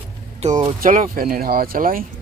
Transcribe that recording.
তো চলো ফ্যানের হাওয়া চালাই।